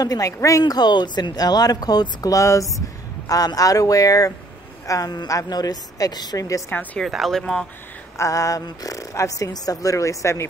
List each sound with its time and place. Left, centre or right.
0.0 s speech: left
0.7 s speech: left
6.7 s a woman's voice: left
7.1 s speech: centre
8.2 s speech: left